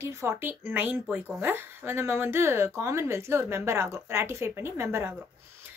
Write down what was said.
1949 போய்க்கோங்க. நம்ம வந்து காமன்வெல்த்தில் ஒரு மெம்பர் ஆகிறோம், ராட்டிஃபை பண்ணி மெம்பர் ஆகிறோம்.